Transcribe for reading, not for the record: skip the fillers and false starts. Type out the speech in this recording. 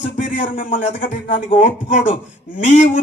Superior మిమ్మల్ని ఎదగటానికి ఒప్పుకోడు. మీ.